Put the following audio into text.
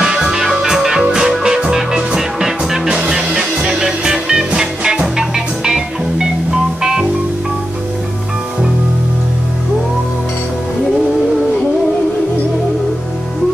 (no speech)